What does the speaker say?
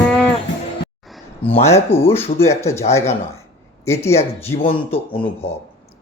মায়াপুর শুধু একটা জায়গা নয়, এটি এক জীবন্ত অনুভব।